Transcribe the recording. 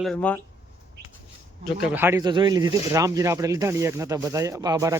કલરમાં જો કે સાડી તો જોઈ લીધી હતી, રામજીને આપણે લીધા ને એક નતા બધા આ બારા.